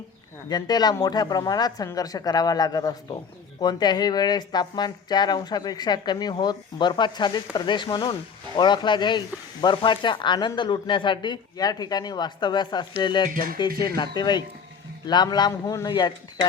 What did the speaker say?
जनतेला मोठ्या प्रमाणात संघर्ष करावा लागत असतो. कोणत्याही वेळेस तापमान 4 अंशापेक्षा कमी होत बर्फाच्छादित प्रदेश म्हणून ओळखला जाईल. बर्फाचा आनंद लुटण्यासाठी या ठिकाणी वास्तव्यास असलेल्या जनतेचे नातेवाईक लांब लांबहून या ठिकाणी.